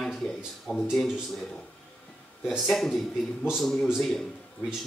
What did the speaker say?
1998 on the Dangerous label. Their second EP, Muscle Museum, reached